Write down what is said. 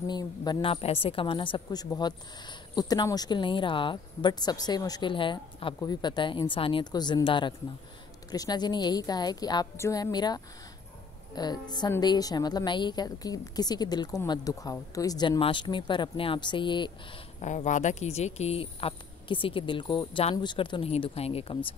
बनना, पैसे कमाना, सब कुछ बहुत उतना मुश्किल नहीं रहा, बट सबसे मुश्किल है, आपको भी पता है, इंसानियत को ज़िंदा रखना। तो कृष्णा जी ने यही कहा है कि आप जो है, मेरा संदेश है, मतलब मैं ये कह कि किसी के दिल को मत दुखाओ। तो इस जन्माष्टमी पर अपने आप से ये वादा कीजिए कि आप किसी के दिल को जानबूझकर तो नहीं दुखाएंगे कम से कम।